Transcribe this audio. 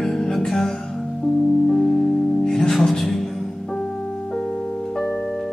Le cœur et la fortune.